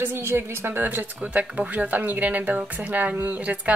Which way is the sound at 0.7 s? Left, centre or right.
Right.